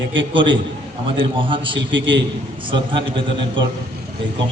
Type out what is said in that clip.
এক এক করে আমাদের মহান শিল্পীকে শ্রদ্ধা নিবেদনের পর এই।